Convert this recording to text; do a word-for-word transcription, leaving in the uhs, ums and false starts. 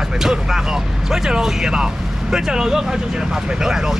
一块倒两百块，欲食鲈鱼的无？欲食鲈鱼，我开一两百一块倒来鲈鱼。